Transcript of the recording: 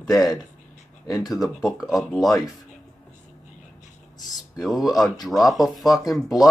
Dead into the book of life. Spill a drop of fucking blood.